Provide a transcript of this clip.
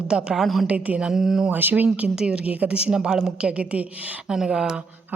ಪ್ರಾಣ ಹೊಂಟೈತಿ, ನನ್ನ ಹಸಿವಿನ್ಕಿಂತ ಇವ್ರಿಗೆ ಏಕಾದಶಿನ ಭಾಳ ಮುಖ್ಯ ಆಗೈತಿ ನನಗೆ.